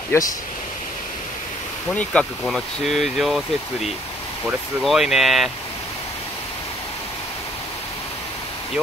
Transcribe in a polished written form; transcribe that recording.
よし。とにかくこの柱状節理、これすごいね。よ。